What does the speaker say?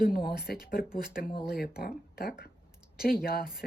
Доносить, припустимо, липа, так? Чи ясен.